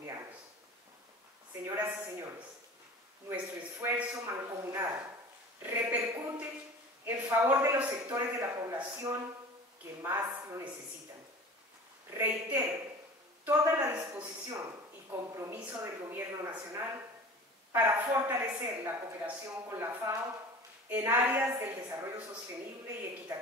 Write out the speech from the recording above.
Colombianos. Señoras y señores, nuestro esfuerzo mancomunado repercute en favor de los sectores de la población que más lo necesitan. Reitero toda la disposición y compromiso del Gobierno Nacional para fortalecer la cooperación con la FAO en áreas del desarrollo sostenible y equitativo.